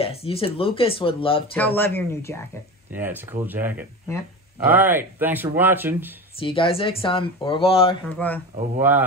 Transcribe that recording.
Yes, you said Lucas would love to. He'll love your new jacket. Yeah, it's a cool jacket. Yep. All right. Thanks for watching. See you guys next time. Au revoir. Au revoir. Au revoir.